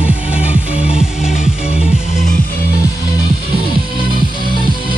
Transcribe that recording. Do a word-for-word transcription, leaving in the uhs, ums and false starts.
(no speech)